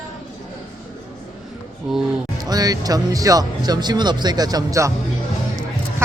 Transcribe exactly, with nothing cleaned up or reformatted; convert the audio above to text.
오, 오늘 점심, 점심은 없으니까 점점.